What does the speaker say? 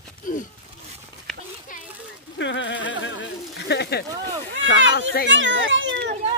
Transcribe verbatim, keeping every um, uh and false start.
Sao xinh.